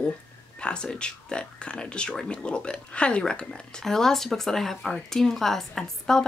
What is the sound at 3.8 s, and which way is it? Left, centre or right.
Speech, centre.